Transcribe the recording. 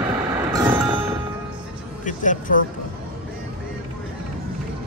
Get that purple.